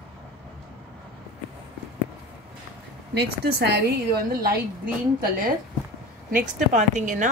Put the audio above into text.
Next saree இது வந்து light green colour. Next பார்த்தீங்கன்னா